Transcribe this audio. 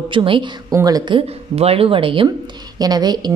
ஒற்றுமை உங்களுக்கு வலுவடையும். எனவே.